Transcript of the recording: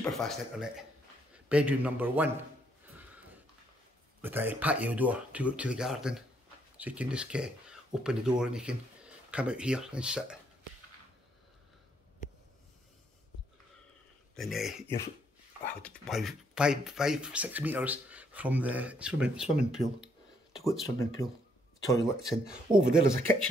Super fast internet. Bedroom number one with a patio door to go to the garden, so you can just open the door and you can come out here and sit. Then you're 5, 6 metres from the swimming pool, to go to the swimming pool, toilets, and over there there's a kitchen.